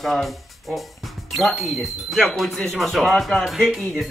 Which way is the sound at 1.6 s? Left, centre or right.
Centre.